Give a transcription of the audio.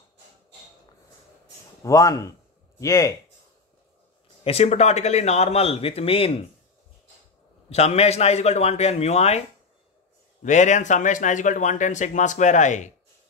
1 A. Asymptotically normal with mean summation I is equal to 1 to n mu I, variance summation I is equal to 1 to n sigma square I.